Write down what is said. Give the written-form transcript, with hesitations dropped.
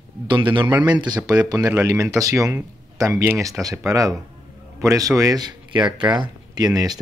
Donde normalmente se puede poner la alimentación también está separado. Por eso es que acá tiene este.